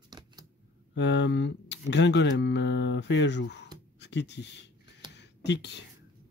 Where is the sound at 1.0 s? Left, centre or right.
Left.